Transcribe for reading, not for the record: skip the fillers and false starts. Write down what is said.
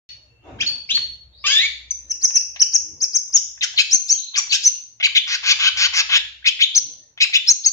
(no speech)